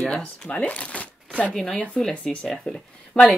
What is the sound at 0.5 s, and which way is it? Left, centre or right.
Speech, left.